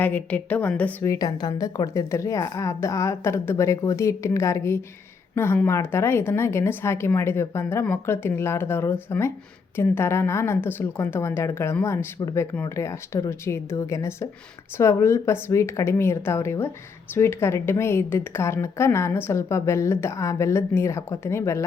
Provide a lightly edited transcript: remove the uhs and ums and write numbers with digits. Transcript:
ಇಟ್ಟಿಟ್ಟು ಒಂದು ಸ್ವೀಟ್ ಅಂತಂದು ಕೊಡ್ತಿದ್ರು ರೀ. ಅದು ಆ ಥರದ್ದು ಬರೀ ಗೋಧಿ ಹಿಟ್ಟಿನ ಗಾರ್ಗಿನೂ ಹಂಗೆ ಮಾಡ್ತಾರೆ. ಇದನ್ನು ಗೆಣಸು ಹಾಕಿ ಮಾಡಿದ್ವಪ್ಪ ಅಂದ್ರೆ ಮಕ್ಕಳು ತಿನ್ಲಾರ್ದವರು ಸಮೇತ ತಿಂತಾರೆ. ನಾನಂತೂ ಸುಲ್ಕೊಂತ ಒಂದೆರಡು ಗಳಮ್ಮ ಅನ್ಸ್ಬಿಡ್ಬೇಕು ನೋಡಿರಿ, ಅಷ್ಟು ರುಚಿ ಇದ್ದು ಗೆಣಸು. ಸ್ವಲ್ಪ ಸ್ವೀಟ್ ಕಡಿಮೆ ಇರ್ತಾವ್ರಿ ಇವು. ಸ್ವೀಟ್ ಕಡಿಮೆ ಇದ್ದಿದ್ದ ಕಾರಣಕ್ಕೆ ನಾನು ಸ್ವಲ್ಪ ಬೆಲ್ಲದ ನೀರು ಹಾಕ್ಕೋತೀನಿ. ಬೆಲ್ಲ.